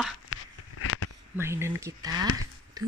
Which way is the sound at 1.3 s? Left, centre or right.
Centre.